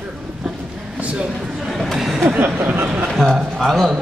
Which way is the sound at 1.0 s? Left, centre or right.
Right.